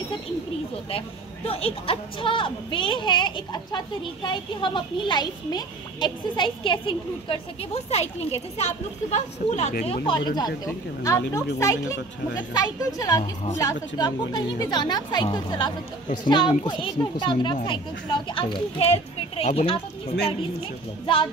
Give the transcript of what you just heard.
सब इंक्रीज होता है। तो एक अच्छा वे है, एक अच्छा तरीका है कि हम अपनी लाइफ में एक्सरसाइज कैसे इंक्लूड कर सके, वो साइकिलिंग है। जैसे आप लोग सुबह स्कूल आते हो, कॉलेज आते हो, आप लोग साइकिलिंग मतलब साइकिल चला के स्कूल आ सकते हो, आपको कहीं भी जाना आप साइकिल चला सकते हो। शाम को 1 घंटा अगर आप साइकिल चलाओगे आपकी हेल्थ फिट रहेगी, आप अपनी स्टडीज में ज़्यादा।